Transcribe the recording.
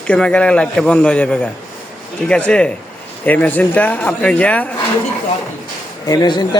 কমে গেলে লাইটটা বন্ধ হয়ে যাবে গা। ঠিক আছে? এই মেশিনটা আপনার গিয়া, এই মেশিনটা।